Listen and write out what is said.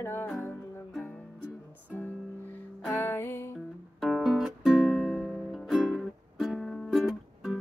On the mountainside.